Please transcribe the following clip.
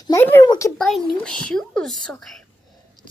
Maybe we could buy new shoes. Okay.